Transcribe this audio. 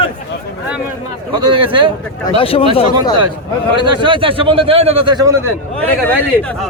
কত গেছে? 450। 450 দেন দাদা, 450 দেন। এটা ভাইলি।